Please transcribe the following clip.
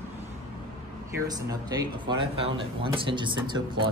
Here is an update of what I found at 110 Jacinto Plaza.